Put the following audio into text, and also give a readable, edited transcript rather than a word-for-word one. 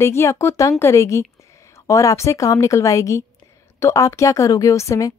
आपको तंग करेगी और आपसे काम निकलवाएगी, तो आप क्या करोगे उस समय?